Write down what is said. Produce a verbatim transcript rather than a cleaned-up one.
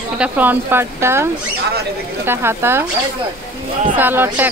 এটা ফ্রন্ট পার্টটা, এটা হাতা, সালোয়ারটা।